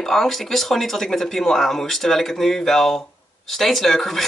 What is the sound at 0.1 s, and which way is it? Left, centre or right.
Speech, centre.